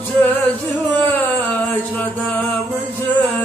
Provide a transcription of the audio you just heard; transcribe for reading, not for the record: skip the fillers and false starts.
Sözü aşk adamın sözü.